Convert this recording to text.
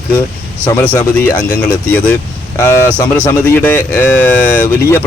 സമരസമിതി അംഗങ്ങൾ എത്തിയത്. സമരസമിതിയുടെ വലിയ